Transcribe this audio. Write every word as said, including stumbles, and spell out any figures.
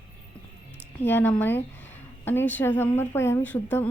या नामाने आणि समर्पयामी शुद्ध.